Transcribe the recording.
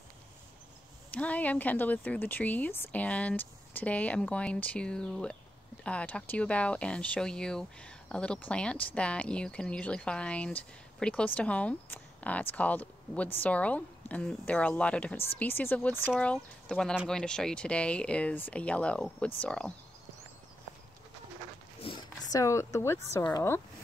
Hi, I'm Kendall with Through the Trees, and today I'm going to talk to you about and show you a little plant that you can usually find pretty close to home. It's called Woodsorrel, and there are a lot of different species of wood sorrel. The one that I'm going to show you today is a yellow wood sorrel. So the wood sorrel